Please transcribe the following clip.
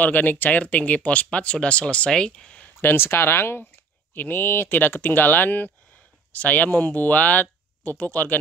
Organik cair tinggi fosfat sudah selesai. Dan sekarang ini tidak ketinggalan saya membuat pupuk organik.